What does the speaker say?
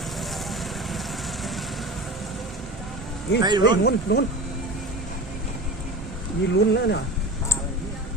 เฮ้ยเฮ้ยนุ่นนุ่น มีลุ้นแล้วเนี่ย